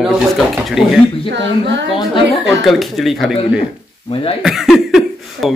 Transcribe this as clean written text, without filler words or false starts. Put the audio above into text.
जिसका खिचड़ी है भैया, कौन था वो? और कल खिचड़ी खाने के लिए मजा आई।